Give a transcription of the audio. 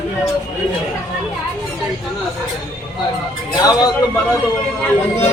ಯಾವಾಗಲೂ ಬರೋದು.